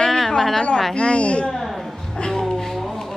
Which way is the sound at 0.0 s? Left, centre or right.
Centre.